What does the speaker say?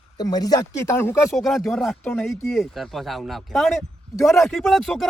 તે મરી જા કે તાણ હું કા છોકરા ધ્યાન રાખતો નહીં કીએ. સરપંચ, આવું ના કે. તાણે ધ્યાન રાખવી પડે છોકરા.